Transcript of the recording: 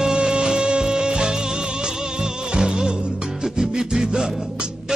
Te di mi vida.